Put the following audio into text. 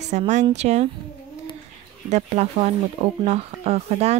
Mandje. De plafond moet ook nog gedaan.